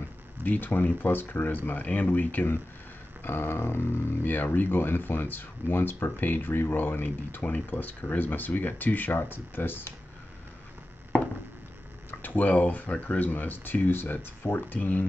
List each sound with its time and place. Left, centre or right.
0.4 s speech: left
12.1 s speech: left